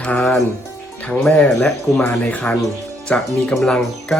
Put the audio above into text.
ทาน ทั้งแม่และกุมารในครรภ์จะมีกำลัง